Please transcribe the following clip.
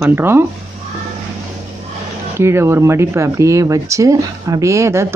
பண்ணுறோம். கீழே ஒரு மடிப்பு அப்படியே வச்சு அப்படியே அதை.